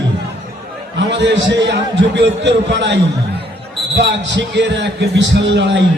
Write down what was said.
আমাদের সেই আমঝুপি উত্তর পাড়াই বাঘ সিংহের এক বিশাল লড়াই।